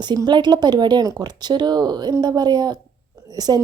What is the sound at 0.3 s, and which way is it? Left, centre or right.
Speech, right.